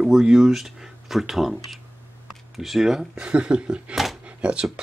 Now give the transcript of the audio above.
Were used for tunnels. You see that? That's a